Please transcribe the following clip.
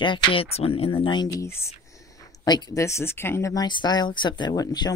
Jackets when in the 90s. Like, this is kind of my style, except I wouldn't show